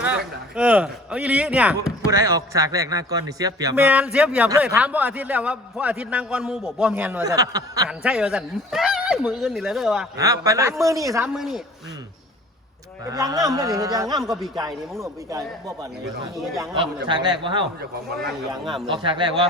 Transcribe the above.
เออเอาอีหลีเนี่ย ผู้ใดออกฉากแรกหน้าก้อนนี่เสียเปรียบ แมนเสียเปรียบเลยถามพ่ออาทิตย์แล้วว่าพ่ออาทิตย์นั่งก้อนหมูบอกบ่แมนว่าซั่นกันใช่ว่าซั่น มืออื่นนี่แหละเด้อว่า อ่ะไปเลย สามมือนี่สามมือนี่ อืม เฮ็ดยางงามเลยนี่เฮ็ดยางงามก็ปีไก่นี่มึงรู้ปีไก่บ่ปานไหนนี่เฮ็ดยางงามเลย ฉากแรกว่าเฮา ยางงามเลย ออกฉากแรกว่า